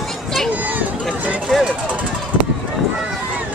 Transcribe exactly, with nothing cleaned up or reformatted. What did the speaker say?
Take care.